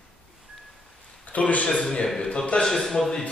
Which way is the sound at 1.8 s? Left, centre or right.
Centre.